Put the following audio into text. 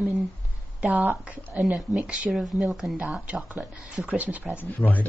In dark and a mixture of milk and dark chocolate for Christmas presents. Right.